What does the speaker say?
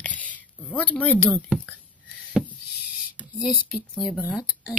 Вот мой домик. Здесь спит мой брат.